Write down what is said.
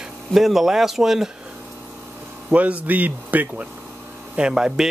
Then the last one was the big one. And by big,